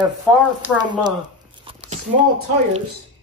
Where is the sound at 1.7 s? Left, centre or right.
Centre.